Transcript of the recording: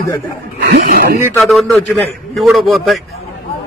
అన్ని అటువన్నీ వచ్చినాయి, ఇవి కూడా పోతాయి.